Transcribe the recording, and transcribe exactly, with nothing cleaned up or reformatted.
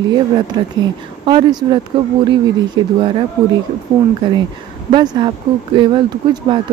लिए व्रत रखें और इस व्रत को पूरी विधि के द्वारा पूरी पूर्ण करें। बस आपको केवल कुछ बातों।